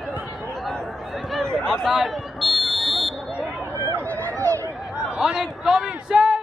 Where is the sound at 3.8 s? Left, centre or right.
Right.